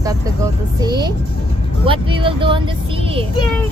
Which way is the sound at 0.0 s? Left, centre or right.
Centre.